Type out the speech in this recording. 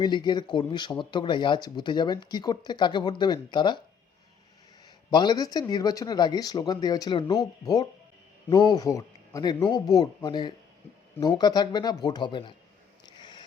লীগের কর্মী সমর্থকরাই আজ বুথে যাবেন কি করতে, কাকে ভোট দেবেন তারা? বাংলাদেশের নির্বাচনের আগেই স্লোগান দেওয়া হয়েছিল no vote no vote, মানে নো ভোট মানে নৌকা থাকবে না, ভোট হবে না।